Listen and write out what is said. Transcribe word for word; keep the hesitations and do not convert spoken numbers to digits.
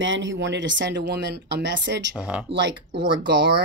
Men who wanted to send a woman a message, Uh-huh. like regard.